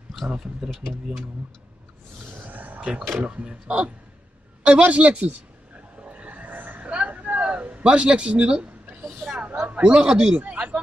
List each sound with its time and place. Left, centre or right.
0.6 s speech: centre
2.2 s a sound: right
3.3 s speech: right
6.0 s a sound: right
6.9 s vehicle: right
7.4 s a man's voice: right
10.4 s speech: right